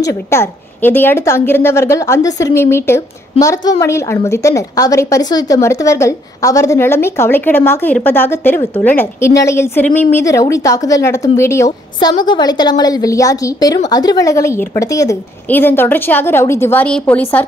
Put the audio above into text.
விட்டார். இதையடுத்து அங்கிருந்தவர்கள் அந்த சிறுமியை மீட்டு மருத்துவமனையில் அனுமதித்தனர். அவரை பரிசோதித்த மருத்துவர்கள் அவரது நிலைமை கவலைக்கிடமாக இருப்பதாக தெரிவித்துள்ளனர். இந்நிலையில் சிறுமி மீது ரவுடி தாக்குதல் நடத்தும் வீடியோ சமூக வலைதளங்களில் வெளியாகி பெரும் அதிர்வலைகளை ஏற்படுத்தியது. இதன் தொடர்ச்சியாக ரவுடி திவாரியை போலீசார்